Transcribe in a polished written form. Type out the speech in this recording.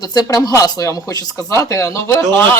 Це прям гасло, я вам хочу сказати. Нове гасло.